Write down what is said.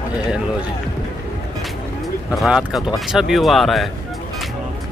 ये लो जी, रात का तो अच्छा व्यू आ रहा है।